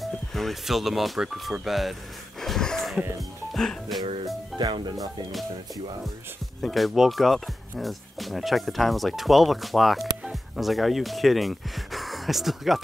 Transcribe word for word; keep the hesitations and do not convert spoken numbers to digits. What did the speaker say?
And we filled them up right before bed, and they were down to nothing within a few hours. I think I woke up and I checked the time, it was like twelve o'clock. I was like, are you kidding? I still got